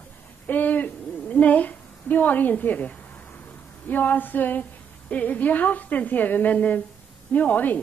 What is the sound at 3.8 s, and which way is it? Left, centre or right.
A woman's voice, left.